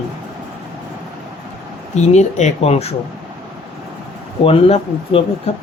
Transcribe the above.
3-এর 1 অংশ। কন্যা পুত্র অপেক্ষা।